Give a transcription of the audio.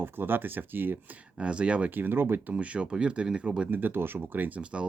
Вкладатися в ті заяви, які він робить, тому що, повірте, він їх робить не для того, щоб українцям стало.